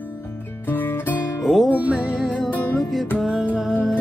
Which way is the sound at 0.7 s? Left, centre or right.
Left.